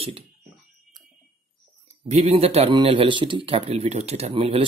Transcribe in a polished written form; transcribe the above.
V being the terminal velocity, capital ভিটা হচ্ছে terminal.